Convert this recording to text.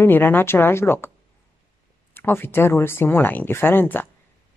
Întâlnire în același loc. Ofițerul simula indiferența.